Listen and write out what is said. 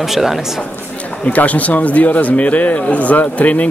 Še danes. In kakšne se vam zdijo razmere za trening?